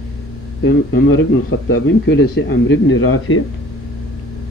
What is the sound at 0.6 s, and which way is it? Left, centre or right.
Speech, left.